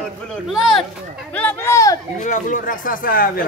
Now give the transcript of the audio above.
Belut. Belut, belut. Inilah belut raksasa.